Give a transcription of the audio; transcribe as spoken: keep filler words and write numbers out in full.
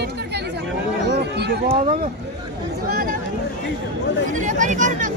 খুঁজে পাওয়া যাবে। রেফারি করে না।